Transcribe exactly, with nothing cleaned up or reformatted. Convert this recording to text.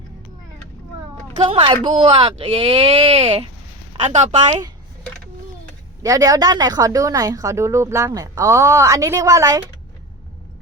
เครื่องหมายบวก เย่ อันต่อไป เดี๋ยวเดี๋ยวด้านไหนขอดูหน่อย ขอดูรูปร่างหน่อย อ๋อ อันนี้เรียกว่าอะไร